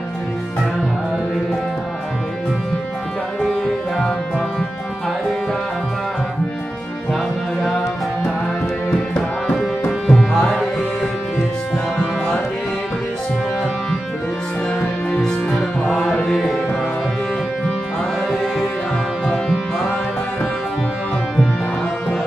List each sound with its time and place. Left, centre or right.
9.5 s music: centre
14.8 s music: centre
15.9 s music: centre
19.2 s music: centre